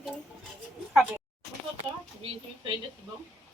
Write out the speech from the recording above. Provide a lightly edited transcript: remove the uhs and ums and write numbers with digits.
খাবে।